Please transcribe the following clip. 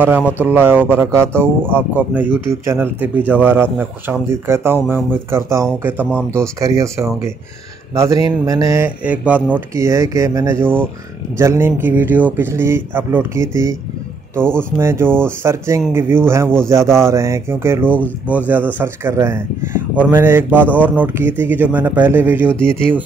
रहमतुल्लाहि व बरकातहू। आपको अपने YouTube channel तिब्बी जवाहरात में खुशामदीद कहता हूँ। मैं उम्मीद करता हूँ कि तमाम दोस्त खैरियत से होंगे। नाज़रीन, मैंने एक बात नोट की है कि मैंने जो जलनीम की वीडियो पिछली अपलोड की थी तो उसमें जो सर्चिंग व्यू हैं वो ज़्यादा आ रहे हैं, क्योंकि लोग बहुत ज़्यादा सर्च कर रहे हैं। और मैंने एक बात और नोट की थी कि जो मैंने पहले वीडियो दी थी।